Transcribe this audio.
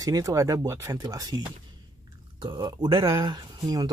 Sini tuh ada buat ventilasi ke udara. Ini untuk